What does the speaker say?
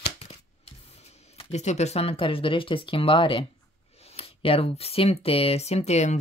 Este o persoană care își dorește schimbare, iar simte în